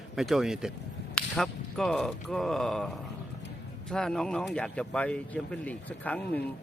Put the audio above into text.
แม่โจ้ยูไนเต็ด ครับก็ ถ้าน้องๆอยากจะไปแชมเปี้ยนลีกสักครั้งหนึ่ง